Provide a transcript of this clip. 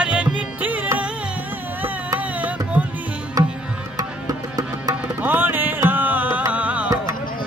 अरे मिठी रे बोली।